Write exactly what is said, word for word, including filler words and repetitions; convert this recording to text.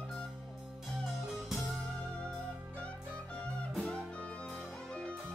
(no speech)